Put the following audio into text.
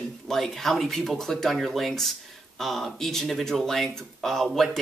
Like how many people clicked on your links, each individual length, what